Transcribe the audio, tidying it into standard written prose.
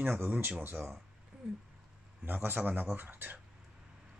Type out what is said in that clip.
なんかうんちもさ、長さが長くなってる。